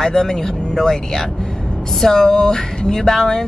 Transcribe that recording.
Them and you have no idea. So New Balance.